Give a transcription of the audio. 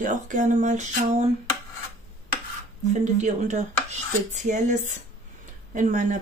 Ihr auch gerne mal schauen. Findet ihr unter Spezielles in meiner